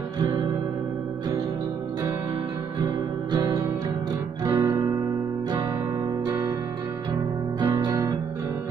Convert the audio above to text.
(no speech)